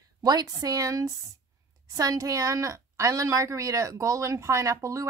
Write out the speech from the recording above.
White Sands, Suntan, Island Margarita, Golden Pineapple.